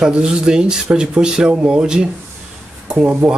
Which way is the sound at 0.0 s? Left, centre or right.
Centre.